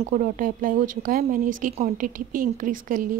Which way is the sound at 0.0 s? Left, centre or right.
Right.